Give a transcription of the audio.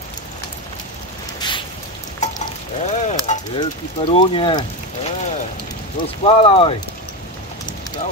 Wielki Perunie! Rozpalaj!